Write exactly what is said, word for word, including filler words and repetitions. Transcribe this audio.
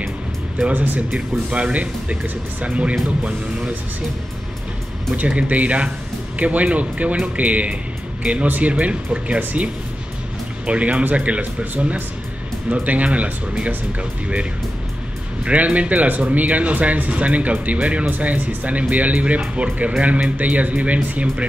Te vas a sentir culpable de que se te están muriendo cuando no es así. Mucha gente dirá, qué bueno, qué bueno que, que no sirven, porque así obligamos a que las personas no tengan a las hormigas en cautiverio. Realmente las hormigas no saben si están en cautiverio, no saben si están en vida libre, porque realmente ellas viven siempre.